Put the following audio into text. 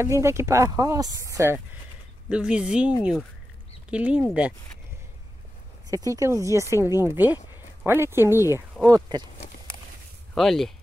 Vindo aqui pra roça do vizinho. Que linda. Você fica uns dias sem vir ver. Olha aqui, amiga, outra. Olha.